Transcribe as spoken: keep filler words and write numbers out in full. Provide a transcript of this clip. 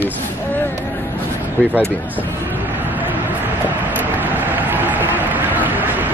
Refried beans.